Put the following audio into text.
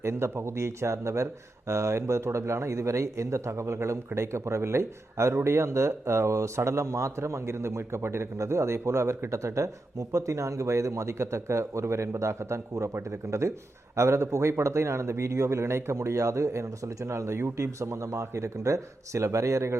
எந்த பகுதியைச் சார்ந்தவர் என்பது தொடர்பிலான இதுவரை எந்த தகவல்களும் கிடைக்கப்பெறவில்லை. அவருடைய அந்த சடலம் மாத்திரம் அங்கிருந்து மீட்கப்பட்டிருக்கின்றது. அதே போல அவர் கிட்டத்தட்ட 34 வயது மதிக்கத்தக்க ஒருவர் என்பதாகத்தான் கூறப்பட்டிருக்கின்றது. அவரது புகைப்படத்தை நான் இந்த வீடியோவில் இணைக்க முடியாது என்று சொல்லி சொன்னால் இந்த யூடியூப் சம்பந்தமாக இருக்கின்ற சில வரையறைகள்.